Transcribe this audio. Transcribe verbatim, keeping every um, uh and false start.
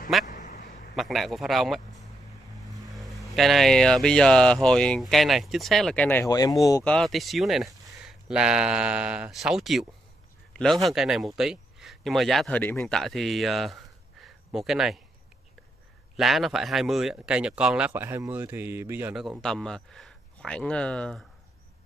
Mắt, mặt nạ của Pharaoh á. Cây này bây giờ hồi cây này chính xác là cây này hồi em mua có tí xíu này nè là sáu triệu, lớn hơn cây này một tí. Nhưng mà giá thời điểm hiện tại thì một cái này lá nó phải hai mươi, cây Nhật con lá khoảng hai mươi thì bây giờ nó cũng tầm khoảng.